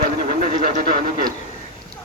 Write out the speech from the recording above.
बाजूने गोलंदाजी करतो तो अनिकेत.